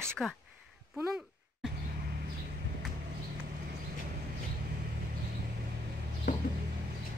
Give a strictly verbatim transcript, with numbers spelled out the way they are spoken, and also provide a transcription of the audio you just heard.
Başka. Bunun.